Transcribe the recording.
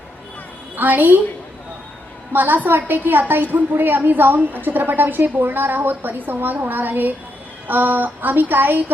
आणि मला असं वाटते की आता इथून पुढे आम्ही जाऊन चित्रपटाविषयी बोलणार आहोत, परिसंवाद होणार आहे. आम्ही काय